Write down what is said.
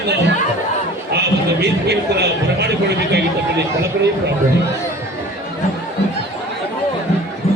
ಆ ಒಂದು ವೇದಿಕೆ ಹತ್ರ ಬರಮಾಡಿಕೊಳ್ಳಬೇಕಾಗಿ ತಮ್ಮಲ್ಲಿ ಕಳಕಳಿ ಪ್ರಾರ್ಥನೆ.